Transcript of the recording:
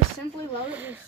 Simply love it.